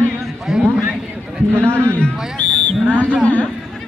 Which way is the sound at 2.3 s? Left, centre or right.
Left.